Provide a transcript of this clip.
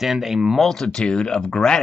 a multitude of gratitude.